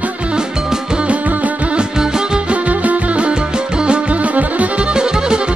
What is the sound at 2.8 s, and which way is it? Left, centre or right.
Music, right.